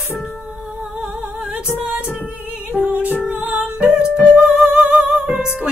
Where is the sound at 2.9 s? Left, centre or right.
Right.